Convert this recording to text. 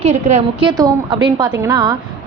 இருக்கிற முக்கியத்துவம் அப்படின்னு பார்த்தீங்கன்னா,